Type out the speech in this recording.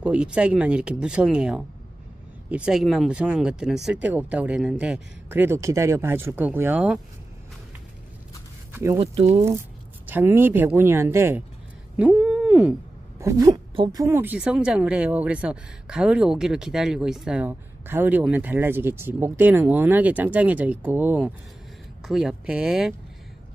ip사귀만 이렇게 무성해요. ip사귀만 무성한 것들은 쓸데가 없다고 그랬는데 그래도 기다려 봐 줄 거고요. 요것도 장미 베고니아인데 너무 거품 없이 성장을 해요. 그래서 가을이 오기를 기다리고 있어요. 가을이 오면 달라지겠지. 목대는 워낙에 짱짱해져 있고 그 옆에